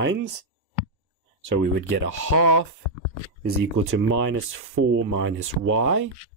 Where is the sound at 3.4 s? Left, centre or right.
Right.